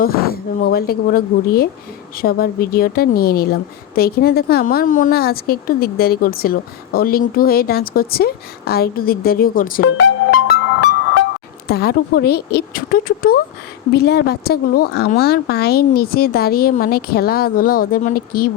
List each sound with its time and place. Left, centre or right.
0.0 s a woman's voice: left
10.0 s music: left
11.7 s a woman's voice: left